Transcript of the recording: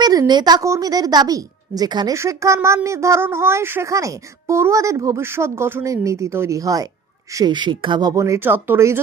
নেতা কর্মীদের দাবি, যেখানে শিক্ষার মান নির্ধারণ হয় সেখানে পড়ুয়াদের ভবিষ্যৎ গঠনের নীতি তৈরি হয়। সেই শিক্ষা ভবনের চত্বরেই।